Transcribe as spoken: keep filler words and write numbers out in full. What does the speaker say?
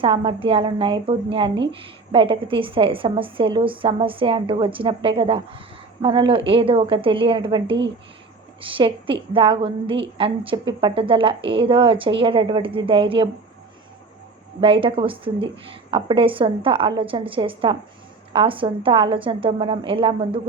సామర్థ్యాలను, నైపుణ్యాన్ని బయటకు తీస్తాయి. సమస్యలు సమస్య అంటూ వచ్చినప్పుడే కదా మనలో ఏదో ఒక తెలియనటువంటి శక్తి దాగుంది అని చెప్పి పట్టుదల, ఏదో చెయ్యనటువంటి ధైర్యం బయటకు వస్తుంది. అప్పుడే సొంత ఆలోచనలు చేస్తాం. ఆ సొంత ఆలోచనతో మనం ఎలా ముందుకు.